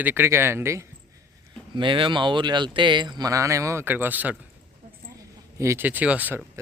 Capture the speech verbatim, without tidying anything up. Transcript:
ఇది ఇక్కడికే అండి. మేమే మా ఊర్లో వెళ్తే మా నాన్నేమో ఇక్కడికి వస్తాడు, ఈ చర్చికి వస్తాడు.